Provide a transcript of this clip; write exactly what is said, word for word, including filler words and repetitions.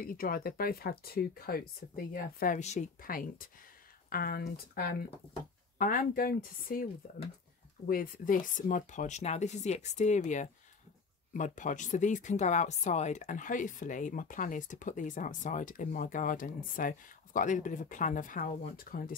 Dry. They both had two coats of the uh, Fairy Chic paint, and um, I am going to seal them with this Mod Podge. Now this is the exterior Mod Podge, so these can go outside, and hopefully my plan is to put these outside in my garden. So I've got a little bit of a plan of how I want to kind of